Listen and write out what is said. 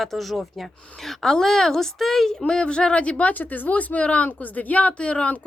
Жовтня. Але гостей ми вже раді бачити з 8 ранку, з 9 ранку.